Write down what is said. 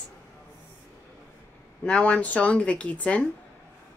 Now I'm showing the kitchen.